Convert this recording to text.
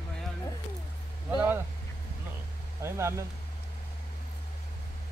No, a mí me.